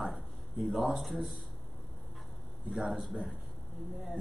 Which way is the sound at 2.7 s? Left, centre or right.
Centre.